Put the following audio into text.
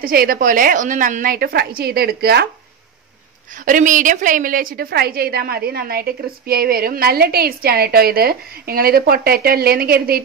ചെയ്ത പോലെ ഒന്ന് നന്നായിട്ട് ഫ്രൈ ചെയ്തെടുക്കുക. ഒരു മീഡിയം ഫ്ലെയിമിൽ വെച്ചിട്ട് ഫ്രൈ ചെയ്താൽ മതി, നന്നായിട്ട് ക്രിസ്പിയായി വരും. നല്ല ടേസ്റ്റാണ് കേട്ടോ ഇത്. നിങ്ങളിത് പൊട്ടാറ്റോ അല്ലേന്ന് കരുതിയിട്ട്.